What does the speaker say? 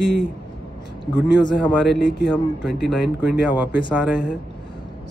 Good news है हमारे लिए कि हम 29 को इंडिया वापस आ रहे हैं।